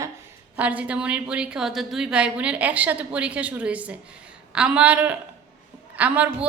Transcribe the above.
ফারজিতা মনির পরীক্ষা, অর্থাৎ দুই ভাই বোনের একসাথে পরীক্ষা শুরু হয়েছে। আমার আমার।